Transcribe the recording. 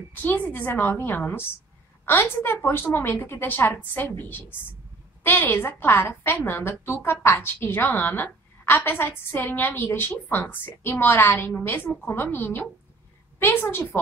15 e 19 anos, antes e depois do momento que deixaram de ser virgens. Teresa, Clara, Fernanda, Tuca, Pati e Joana, apesar de serem amigas de infância e morarem no mesmo condomínio, pensam de